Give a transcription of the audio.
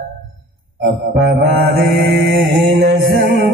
Appabadena.